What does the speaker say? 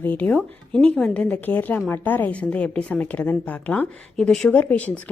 Video. இன்றைக்கி வந்து இந்த கேரளா மட்டா ரைஸ் வந்து எப்படி சமைக்கிறதுன்னு பார்க்கலாம். இது சுகர் பேஷண்ட்ஸ்க்கு.